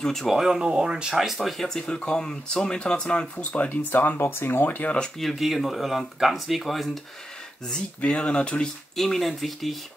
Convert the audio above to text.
YouTuber, euer No Orange heißt euch herzlich willkommen zum internationalen Fußballdienst der Unboxing. Heute ja das Spiel gegen Nordirland, ganz wegweisend. Sieg wäre natürlich eminent wichtig.